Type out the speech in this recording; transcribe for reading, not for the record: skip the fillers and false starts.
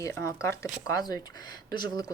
Карти показують дуже велику.